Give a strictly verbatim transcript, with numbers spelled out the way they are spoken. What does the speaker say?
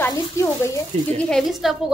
चालीस की हो गई है, ठीक है। क्योंकि हैवी स्टफ होगा।